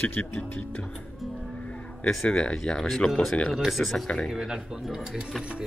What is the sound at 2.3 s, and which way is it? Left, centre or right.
Speech, centre.